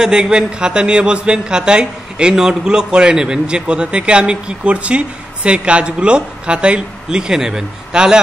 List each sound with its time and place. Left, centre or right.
0.0 s a man's voice: centre